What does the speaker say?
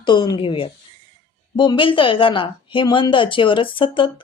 तळून घेऊयात. बोंबील तळताना हे मंद आचेवरच सतत.